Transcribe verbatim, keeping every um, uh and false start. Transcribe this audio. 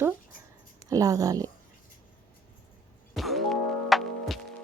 లాగాలి.